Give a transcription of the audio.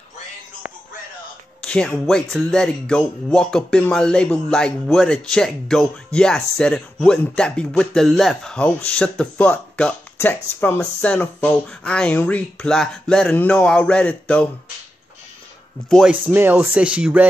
Can't wait to let it go. Walk up in my label like, where the check go? Yeah, I said it. Wouldn't that be with the left, ho? Shut the fuck up. Text from a centerfold. I ain't reply. Let her know I read it though. Voicemail say she read.